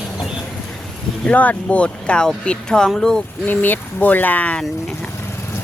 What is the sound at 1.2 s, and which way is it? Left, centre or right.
Speech, left.